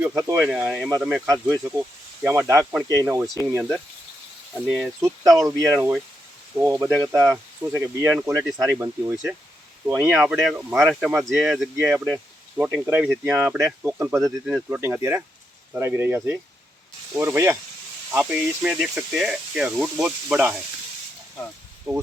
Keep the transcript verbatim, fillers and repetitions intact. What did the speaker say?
ઉપયોગ થતો હોય ને એમાં તમે ખાસ જોઈ શકો કે આમાં ડાઘ પણ ક્યાંય ન હોય સિંગની અંદર અને શુદ્ધતાવાળું બિયારણ હોય તો બધા કરતાં શું છે કે બિયારણ ક્વોલિટી સારી બનતી હોય છે. તો અહીંયા આપણે મહારાષ્ટ્રમાં જે જગ્યાએ આપણે પ્લોટિંગ કરાવી છે ત્યાં આપણે ટોકન પદ્ધતિથી પ્લોટિંગ અત્યારે કરાવી રહ્યા છીએ. और भैया, आप इसमें देख सकते हैं कि रूट बहुत बड़ा है। हाँ। तो।